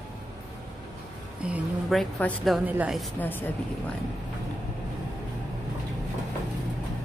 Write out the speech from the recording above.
Ayun, yung breakfast daw nila is nasa B1.